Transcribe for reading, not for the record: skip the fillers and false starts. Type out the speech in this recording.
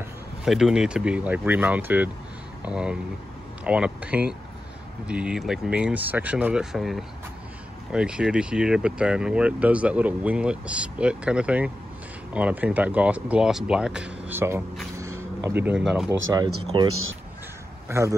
They do need to be like remounted. I want to paint the like main section of it from like here to here, but then where it does that little winglet split kind of thing, I want to paint that gloss black. So I'll be doing that on both sides, of course. I have